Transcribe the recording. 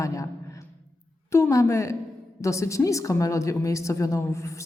Tu mamy dosyć nisko melodię umiejscowioną w